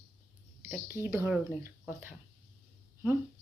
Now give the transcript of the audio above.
এটা কী ধরনের কথা? হুম।